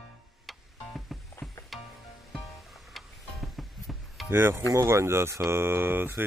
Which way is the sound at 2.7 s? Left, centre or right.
Centre.